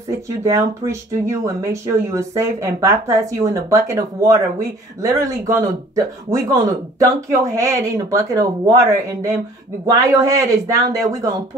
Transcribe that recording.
Sit you down, preach to you, and make sure you are safe and baptize you in a bucket of water. We literally gonna dunk your head in a bucket of water, and then while your head is down there, we're gonna